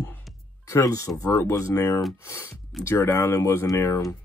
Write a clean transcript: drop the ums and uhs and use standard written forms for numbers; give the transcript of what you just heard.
Caris LeVert wasn't there. Jarrett Allen wasn't there.